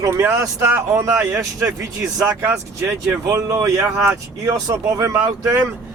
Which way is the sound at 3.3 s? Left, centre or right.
Right.